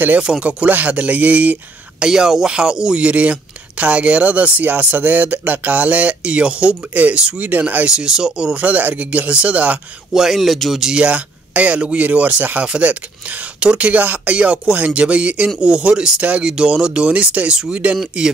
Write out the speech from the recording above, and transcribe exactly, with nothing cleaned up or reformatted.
Teleefonka kula hadlayay ayaa waxa uu yidhi taageerada siyaasadeed, dhaqaale iyo hub ee Sweden ay siiso ururada argagixisada ah waa in la joojiyaa, ayaa lagu yiri war-saxaafadeedka. Turkiga ayaa ku hanjabay in uu hor istaagi doono doonista Sweden iyo.